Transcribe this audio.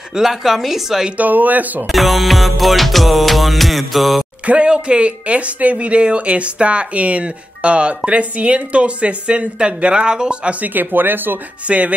La camisa y todo eso. Yo me porto bonito. Creo que este video está en 360 grados, así que por eso se ve.